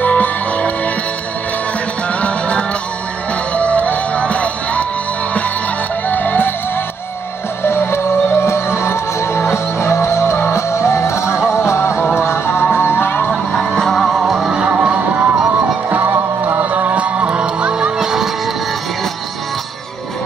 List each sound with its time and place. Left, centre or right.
0.0 s music: left
2.2 s music: left
6.0 s music: left
7.6 s music: left
12.7 s music: left
13.6 s music: centre
14.5 s music: right
15.9 s music: right
16.7 s music: right; by 18.3 s centre